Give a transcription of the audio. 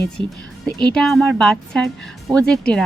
তো এটা আমার বাচ্চার প্রজেক্টের।